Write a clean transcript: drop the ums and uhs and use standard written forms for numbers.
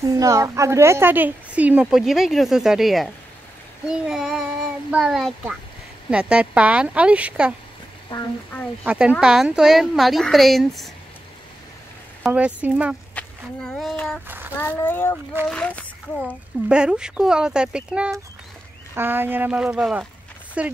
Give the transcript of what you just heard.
No a kdo je tady? Símo, podívej, kdo to tady je. Je Baleka. Ne, to je pán Ališka. Pán Ališka. A ten pán, to je malý princ. Maluje Síma. Maluju berušku. Berušku, ale to je pěkná. A Áňa namalovala.